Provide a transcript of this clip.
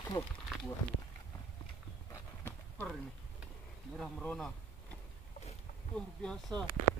Oh, buahnya. Super ini. Merah merona. Luar biasa.